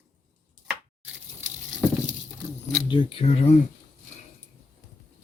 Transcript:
Döküyorum.